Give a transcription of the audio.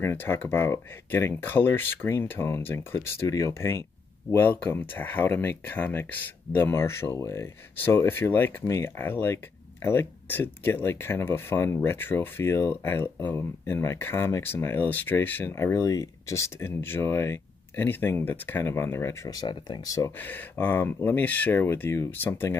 We're going to talk about getting color screentones in Clip Studio Paint. Welcome to How to Make Comics the Marshall Way. So if you're like me, I like to get like kind of a fun retro feel in my comics and my illustration. I really just enjoy anything that's kind of on the retro side of things. So let me share with you something.